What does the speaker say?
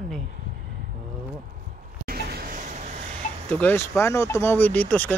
Eh. Oh. Ito guys, paano tumawid dito sa